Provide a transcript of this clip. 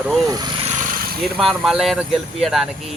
తీన్మార్ మల్లయ్యను గెలిపించడానికి.